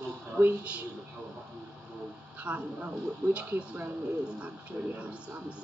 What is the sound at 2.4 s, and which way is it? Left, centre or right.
Speech, centre.